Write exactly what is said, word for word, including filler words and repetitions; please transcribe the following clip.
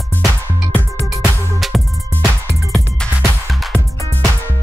(no speech)